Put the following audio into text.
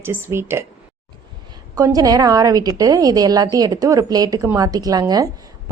Sweet. கொஞ்ச நேரம் ஆற விட்டுட்டு இது எல்லாத்தையும் எடுத்து ஒரு பிளேட்டுக்கு மாற்றிக்கலாங்க.